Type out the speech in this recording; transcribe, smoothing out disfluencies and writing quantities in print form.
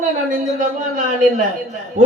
ನಾನು ನಿನ್ನಿಂದ ಬಾ, ನಾ ನಿನ್ನ.